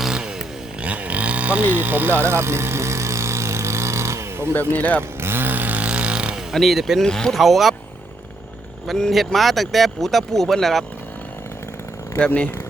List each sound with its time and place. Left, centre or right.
0.0 s chainsaw: centre
0.9 s livestock: right
1.7 s a sound: right
4.8 s speech: left
5.2 s chainsaw: right; by 6.4 s centre
6.5 s speech: centre
7.0 s speech: centre
7.3 s speech: centre
8.9 s speech: centre
12.2 s speech: centre